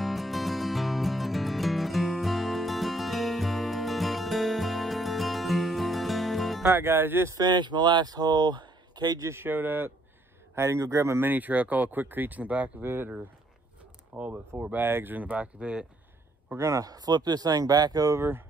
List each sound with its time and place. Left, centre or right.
0.0 s music: centre
6.7 s speech: right
8.1 s speech: right
9.3 s speech: right
10.5 s speech: right
11.2 s speech: right
12.8 s speech: right
14.1 s speech: right
16.5 s speech: right
18.1 s speech: right